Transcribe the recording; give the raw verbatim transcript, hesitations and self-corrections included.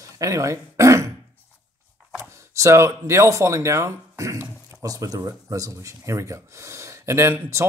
Anyway, so they're all falling down. What's with the re- resolution? Here we go. And then